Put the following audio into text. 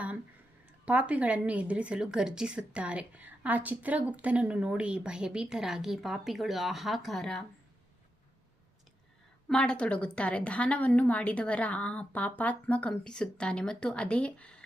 ಪಾಪಿಗಳನ್ನು ಎದುರಿಸಲು ಗರ್ಜಿಸುತ್ತಾರೆ. ಆ ಚಿತ್ರಗುಪ್ತನನ್ನು ನೋಡಿ ಭಯಭೀತರಾಗಿ ಪಾಪಿಗಳು ಹಾಹಾಕಾರ ಮಾಡತೊಡಗುತ್ತಾರೆ. ದಾನವನ್ನು ಮಾಡಿದವರ ಪಾಪಾತ್ಮ ಕಂಪಿಸುತ್ತಾನೆ ಮತ್ತು ಅದೇ.